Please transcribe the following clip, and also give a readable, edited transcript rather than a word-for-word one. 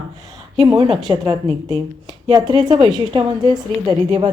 ही मूळ नक्षत्रात निघते. यात्रेचं वैशिष्ट्य म्हणजे श्री दरिदेवा.